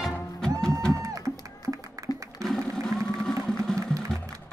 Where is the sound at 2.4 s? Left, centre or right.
Centre.